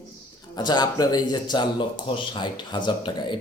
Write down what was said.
আচ্ছা, আপনার এই যে 4,60,000 টাকা,